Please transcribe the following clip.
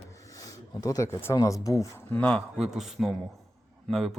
Ото таке. Це у нас був на випускному. На випускному.